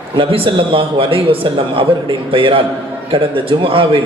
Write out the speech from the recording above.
நபி ஸல்லல்லாஹு அலைஹி வஸல்லம் அவர்களின் பெயரால் கடந்த ஜும்ஆவில்.